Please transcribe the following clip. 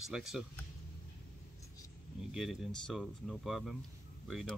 Just like so. You get it installed, no problem. But you don't.